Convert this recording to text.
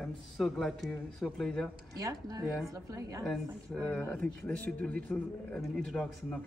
I'm so glad to, so pleasure. Yeah, no, it's lovely. Yeah, And I think let's do little, I mean, introduction of.